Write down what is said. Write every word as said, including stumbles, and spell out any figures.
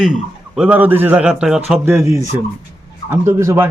ওইবারও দিয়েছি জাকাত টাকাত সব দিয়ে দিয়েছি আমি। আমি তো কিছু বাকি।